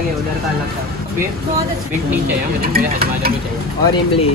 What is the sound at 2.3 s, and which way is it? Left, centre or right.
Speech, right.